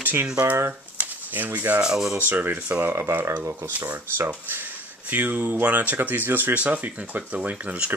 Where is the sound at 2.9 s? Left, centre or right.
Right.